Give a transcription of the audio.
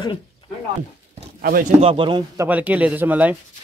अब एकछिन गफ गरौँ। तपाईँले के ल्याउँदैछ मलाई?